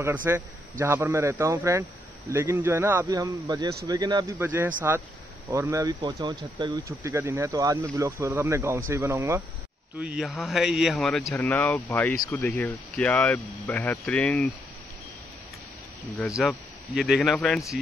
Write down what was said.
से, जहाँ पर मैं रहता हूँ फ्रेंड। लेकिन जो है ना अभी हम बजे सुबह के ना, अभी बजे हैं 7 और मैं अभी पहुँचा हूँ छत पर क्योंकि छुट्टी का दिन है। तो आज मैं ब्लॉग सोच रहा था अपने गाँव से ही बनाऊँगा। तो यहाँ है ये हमारा झरना, और भाई इसको देखिए क्या बेहतरीन गजब। ये देखना फ्रेंड्स।